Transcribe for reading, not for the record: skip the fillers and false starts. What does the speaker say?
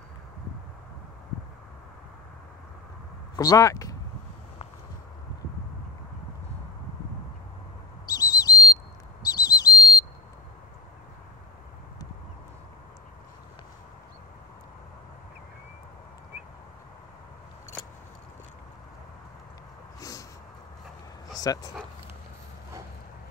Come back. Set.